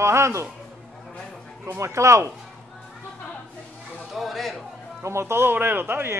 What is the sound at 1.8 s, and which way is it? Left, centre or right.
Speech, right.